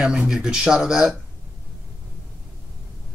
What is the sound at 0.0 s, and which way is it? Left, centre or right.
Speech, centre.